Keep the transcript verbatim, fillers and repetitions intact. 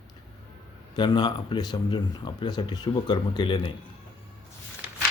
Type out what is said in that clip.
त्यांना आपले समजून आपल्यासाठी शुभ कर्म केल्याने.